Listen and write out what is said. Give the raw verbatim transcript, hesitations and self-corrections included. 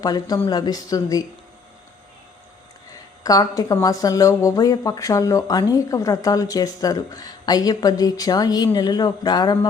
ఫలితం లభిస్తుంది. కార్తీక మాసంలో ఉభయ పక్షాల్లో అనేక వ్రతాలు చేస్తారు. అయ్యప్ప దీక్ష ఈ నెలలో ప్రారంభం.